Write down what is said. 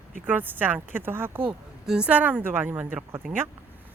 미끄러지지 않게도 하고 눈사람도 많이 만들었거든요.